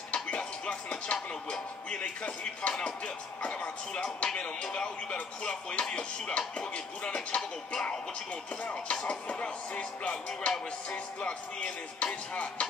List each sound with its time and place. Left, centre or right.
0.1 s music: centre
1.5 s speech: left
9.0 s speech: left